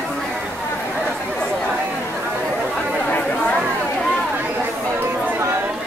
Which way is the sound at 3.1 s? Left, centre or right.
Left.